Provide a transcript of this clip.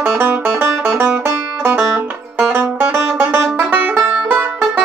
(no speech)